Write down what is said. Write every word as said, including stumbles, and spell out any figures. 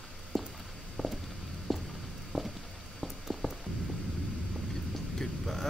Good, goodbye.